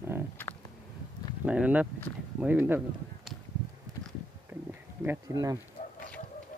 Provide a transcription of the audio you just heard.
Đấy. Này nó nấp, mới bị nấp. Mét 95.